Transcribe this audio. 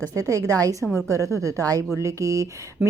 असते. तर एकदा आईसमोर करत होते, तर आई बोलली की मी.